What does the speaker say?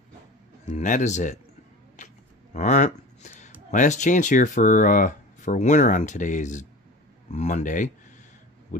And that is it. All right. Last chance here for a winner on today's Monday.